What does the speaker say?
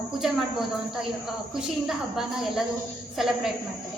ಪೂಜೆ ಮಾಡ್ಬೋದು ಅಂತ ಖುಷಿಯಿಂದ ಹಬ್ಬನ ಎಲ್ಲರೂ ಸೆಲೆಬ್ರೇಟ್ ಮಾಡ್ತಾರೆ.